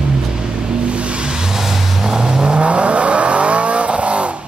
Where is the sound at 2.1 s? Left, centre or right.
Right.